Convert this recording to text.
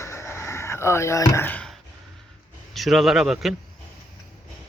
Ay ay ay. Şuralara bakın.